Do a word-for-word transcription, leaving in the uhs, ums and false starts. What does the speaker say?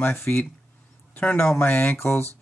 My feet, turned out my ankles.